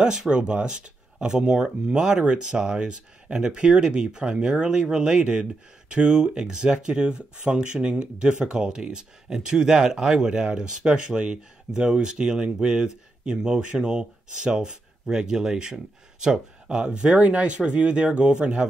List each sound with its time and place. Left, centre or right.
0.0 s speech: centre